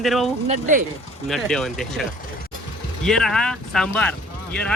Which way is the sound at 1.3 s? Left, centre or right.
Centre.